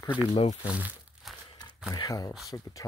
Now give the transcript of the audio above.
Pretty low from my house at the top.